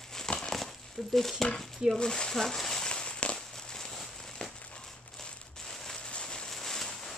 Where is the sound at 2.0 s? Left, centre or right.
Centre.